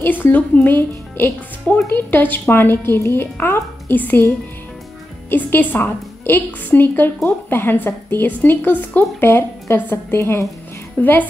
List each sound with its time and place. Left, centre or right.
0.0 s a woman's voice: left
5.3 s a woman's voice: left
11.0 s speech: left